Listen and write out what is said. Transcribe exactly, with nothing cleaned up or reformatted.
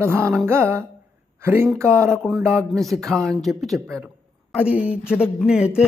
ప్రధానంగా హ్రీంకారకుండాగ్నిశిఖ అని చెప్పి చెప్పారు. అది చిదగ్ని అయితే.